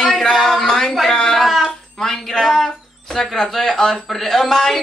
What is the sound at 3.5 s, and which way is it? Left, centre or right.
Speech, centre.